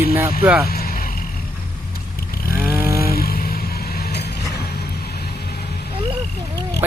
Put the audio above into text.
นนะเพื่อ ไป